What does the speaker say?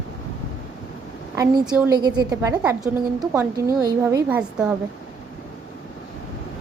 আর নিচেও লেগে যেতে পারে, তার জন্য কিন্তু কন্টিনিউ এইভাবেই ভাজতে হবে।